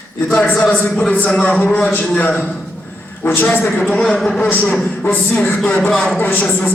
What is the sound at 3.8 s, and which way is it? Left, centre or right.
Speech, centre.